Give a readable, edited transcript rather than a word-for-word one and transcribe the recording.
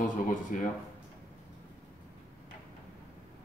적어 주세요.